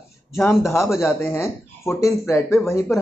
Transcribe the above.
जहाँ हम धा बजाते हैं 14th freight पे, वहीं पर।